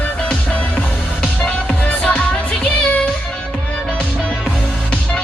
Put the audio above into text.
So I run to you.